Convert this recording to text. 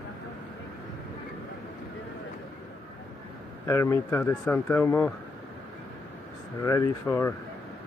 Ermita de San Telmo is ready for